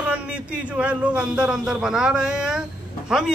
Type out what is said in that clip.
रणनीति जो है लोग अंदर अंदर बना रहे हैं। हम।